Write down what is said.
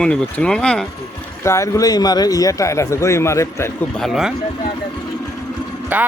মনে বুঝছেন মামা, টায়ারগুলো এমআরএফ ইয়া টায়ার আছে গো, এমআরএফ টায়ার খুব ভালো। হ্যাঁ।